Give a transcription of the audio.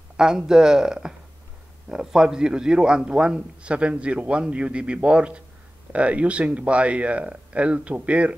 And 500 and 1701 UDP port using by L2Peer.